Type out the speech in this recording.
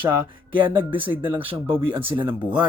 Siya, kaya nag-decide na lang siyang bawian sila ng buhay.